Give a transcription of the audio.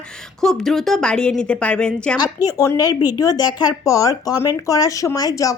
খুব দ্রুত বাড়িয়ে নিতে পারবেন। যেমন আপনি অন্যের ভিডিও দেখার পর কমেন্ট করার সময়।